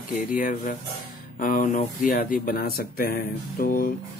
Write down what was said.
Career, नौकरी आदि बना सकते हैं। तो।